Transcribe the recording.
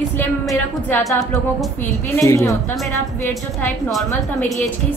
इसलिए मेरा कुछ ज़्यादा आप लोगों को फील भी नहीं होता। मेरा वेट जो था एक नॉर्मल था मेरी एज के।